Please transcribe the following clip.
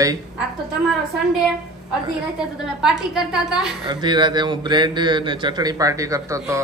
આજ તો તમારો સન્ડે, અડધી રાતે તો તમે પાર્ટી કરતા હતા. અડધી રાતે હું બ્રેડ ને ચટણી પાર્ટી કરતો હતો.